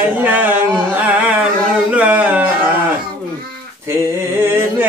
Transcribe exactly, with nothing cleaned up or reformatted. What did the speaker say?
Yang Allah.